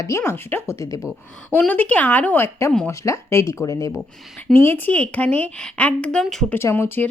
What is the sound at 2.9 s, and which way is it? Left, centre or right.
Speech, left.